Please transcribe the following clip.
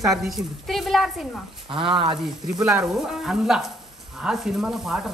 Sir తీసింది? RRR cinema. అది RRR. అందులో ఆ సినిమాలో పాట.